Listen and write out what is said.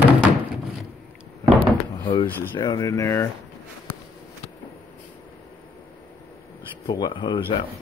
The hose is down in there. Just pull that hose out.